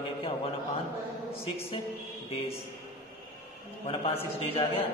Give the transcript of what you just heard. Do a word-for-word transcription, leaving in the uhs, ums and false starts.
गया क्या, one upon six days, one upon six days आ गया।